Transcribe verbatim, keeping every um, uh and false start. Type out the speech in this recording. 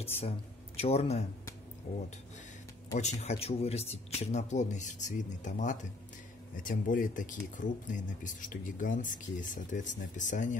Черное. Вот. Очень хочу вырастить черноплодные сердцевидные томаты. Тем более такие крупные, написано, что гигантские, соответственно, описание.